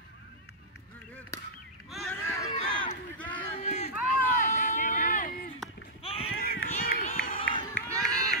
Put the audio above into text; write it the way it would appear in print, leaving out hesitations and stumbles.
There it is.